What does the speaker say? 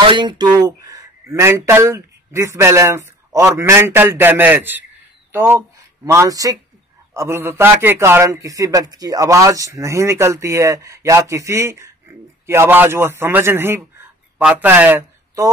Owing to mental disbalance और mental damage. तो मानसिक अवरुद्धता के कारण किसी व्यक्ति की आवाज नहीं निकलती है या किसी की आवाज वह समझ नहीं पाता है, तो।